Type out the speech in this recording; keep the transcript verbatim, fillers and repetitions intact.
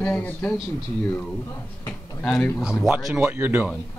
Paying attention to you, and it was I'm watching what you're doing.